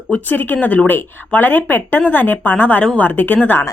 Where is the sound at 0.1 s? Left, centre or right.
Left.